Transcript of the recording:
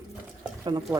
Ito.